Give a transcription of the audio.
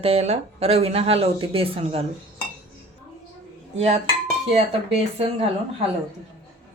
त्याला रवीना हलवते बेसन घालून. यात हे आता बेसन घालून हलवते.